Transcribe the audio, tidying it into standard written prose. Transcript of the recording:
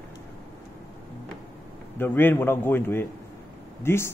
The rain will not go into it. This